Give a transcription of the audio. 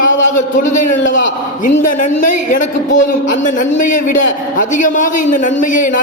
தொழுதேன் அல்லவா, இந்த நன்மை எனக்கு போதும், அந்த நன்மையை விட அதிகமாக இந்த நன்மையை நான்